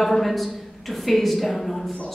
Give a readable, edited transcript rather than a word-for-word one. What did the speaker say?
Governments to phase down on fossil.